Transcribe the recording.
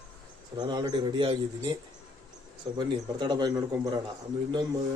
So ನಾನು already ready ಆಗಿದ್ದೀನಿ. So ಬನ್ನಿ, ಬರ್ತಡೇ ಬಾಯ್ ನೋಡ್ಕೊಂಬರೋಣ. ಆಮೇಲೆ ಇನ್ನೊಂದು.